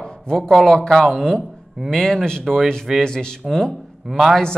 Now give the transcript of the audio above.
Vou colocar 1 menos 2 vezes 1, mais